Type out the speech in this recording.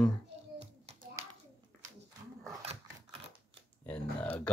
And